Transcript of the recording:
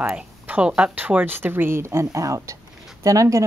Pull up towards the reed and out. Then I'm going to